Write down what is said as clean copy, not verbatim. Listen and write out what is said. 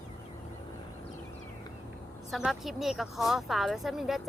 สำหรับคลิปนี้ก็ขอฝากไว้ส่ำนี้เด้อจ